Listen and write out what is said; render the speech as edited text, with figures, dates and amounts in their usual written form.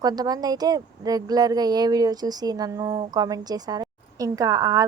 కొంతమంది అయితే రెగ్యులర్గా ఏ వీడియో చూసి నన్ను కామెంట్ చేశారో ఇంకా ఆ.